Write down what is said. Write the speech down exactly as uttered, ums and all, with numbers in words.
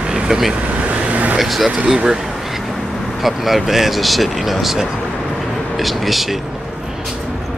You feel me? Exit out the Uber, hopping out of vans and shit, you know what I'm saying? This nigga shit.